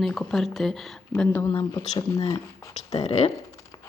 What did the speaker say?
Koperty będą nam potrzebne 4.